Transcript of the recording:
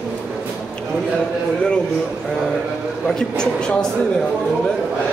Goller oldu. Rakip çok şanslıydı yani önde.